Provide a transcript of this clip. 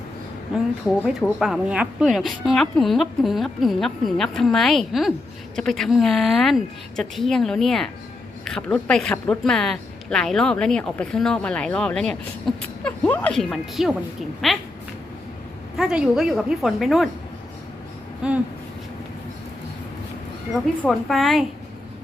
มึงถูไม่ถูเปล่ามึงงับด้วยนะงับงับงับงับงับทำไมจะไปทำงาน จะเที่ยงแล้วเนี่ย ขับรถไปขับรถมาหลายรอบแล้วเนี่ย ออกไปข้างนอกมาหลายรอบแล้วเนี่ย โอ้ยมันเขี้ยวมันจริงนะ ถ้าจะอยู่ก็อยู่กับพี่ฝนไปนู่น อยู่กับพี่ฝนไป